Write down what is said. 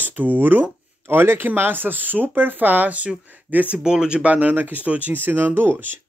Misturo. Olha que massa super fácil desse bolo de banana que estou te ensinando hoje.